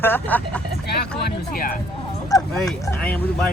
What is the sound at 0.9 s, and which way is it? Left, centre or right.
Speech, left.